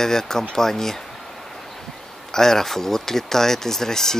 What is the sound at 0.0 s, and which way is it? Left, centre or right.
Speech, centre.